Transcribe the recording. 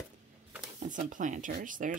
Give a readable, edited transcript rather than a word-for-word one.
And some planters. There's